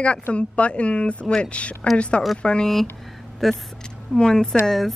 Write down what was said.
I got some buttons, which I just thought were funny. This one says